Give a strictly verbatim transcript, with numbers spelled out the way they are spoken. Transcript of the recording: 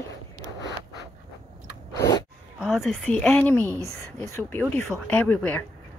All the sea anemones, they're so beautiful everywhere.